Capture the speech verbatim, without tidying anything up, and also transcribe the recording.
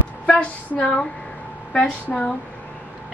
Fresh snow, fresh snow.